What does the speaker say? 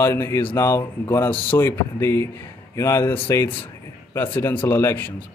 Biden is now gonna sweep the United States presidential elections.